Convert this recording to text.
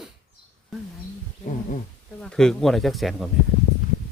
หลาย อืม แต่ว่า ถืองวดละจักแสนกว่าแม่